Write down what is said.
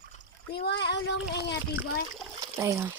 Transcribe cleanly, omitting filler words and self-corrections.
Pi boi, au long e ya pi boi. Ai ha.